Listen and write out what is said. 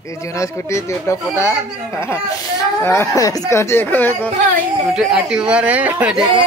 ये जूना स्कूटी टोटा पोटा। इसको देखो, देखो, आटी हुआ रे, देखो।